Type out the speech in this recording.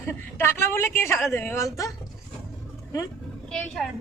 টাকলা বললে কে সাড়া দেবে বলতো? কেউই সাড়া।